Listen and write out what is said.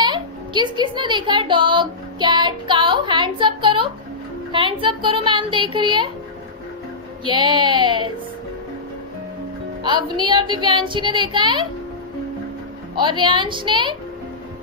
किस किस ने देखा है dog, cat, cow? Hands up करो, हैंड्स अप करो, मैम देख रही है। यस, अवनी और दिव्यांशी ने देखा है और रियांश ने।